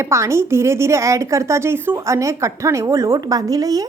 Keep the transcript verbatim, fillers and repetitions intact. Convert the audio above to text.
પાણી ધીરે ધીરે એડ કરતા જઈશું અને કઠણ એવો લોટ બાંધી લઈએ.